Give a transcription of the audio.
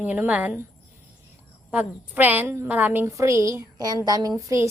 Nyo naman, pag friend, maraming free, kaya ang daming free.